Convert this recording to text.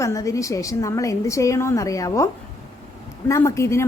വന്നതിന് ശേഷം നമ്മൾ എന്ത് ചെയ്യണമെന്നറിയാവോ? നമുക്കിതിനെ